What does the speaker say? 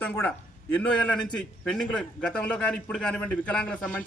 కూడా ఎన్నో ఏళ్ల నుంచి పెండింగ్లో గతంలో కానీ ఇప్పుడు కానివ్వండి వికలాంగులకు సంబంధించి.